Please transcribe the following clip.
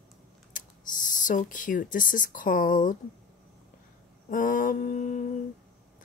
So cute. This is called